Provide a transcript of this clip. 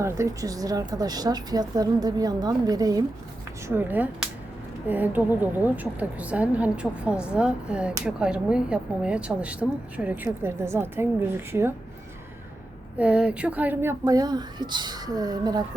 Da 300 lira arkadaşlar. Fiyatlarını da bir yandan vereyim. Şöyle dolu dolu, çok da güzel. Hani çok fazla kök ayrımı yapmamaya çalıştım. Şöyle kökleri de zaten gözüküyor. Kök ayrımı yapmaya hiç meraklı.